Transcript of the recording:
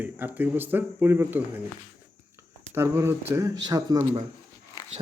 আর্থিক অবস্থার পরিবর্তন হয়নি। তারপর হচ্ছে 7 নাম্বার।